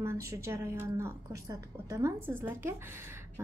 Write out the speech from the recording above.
Mana shu jarayonni ko'rsatib o'taman sizlarga.